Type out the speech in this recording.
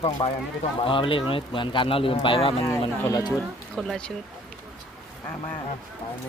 ต้องใบอันนี้ไปต้องใบ อ๋อเลขมันไม่เหมือนกันเนาะลืมไปว่ามันคนละชุด คนละชุด มา อ่ะไป